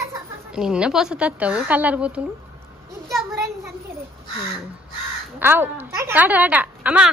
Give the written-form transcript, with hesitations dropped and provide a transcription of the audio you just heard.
ನಿನ್ನ ಪೋಸ ತತ್ತವು ಕಲ್ಲರ್ ಪೋತುಂಡು. ಆವು ಟಾಟಾ ಟಾಟಾ ಅಮ್ಮ.